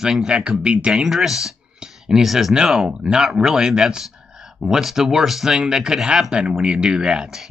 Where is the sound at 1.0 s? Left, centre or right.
Centre.